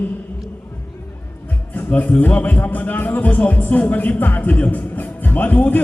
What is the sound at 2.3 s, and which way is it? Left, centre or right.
Speech, left.